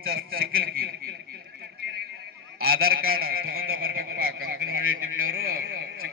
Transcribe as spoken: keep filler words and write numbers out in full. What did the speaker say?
ಚಿಕ್ಕಲ್ಕಿ. Aadhaar card ತಗೊಂಡ ಬರ್ಬೇಕಪ್ಪ ಕಂಕನವಾಡಿ ಟೀಮ್ನವರು.